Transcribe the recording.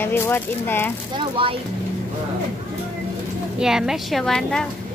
We what in there? Don't know why. Yeah, make sure one that.